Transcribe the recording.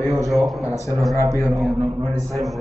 Digo yo, para hacerlo rápido, no es necesario.